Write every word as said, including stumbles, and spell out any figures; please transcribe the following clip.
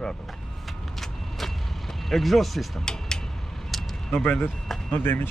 Exhaust system. No bended, no damage.